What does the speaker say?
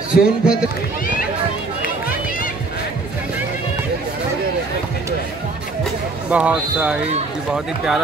Sonbhadra. बहुत सही, बहुत ही प्यारा।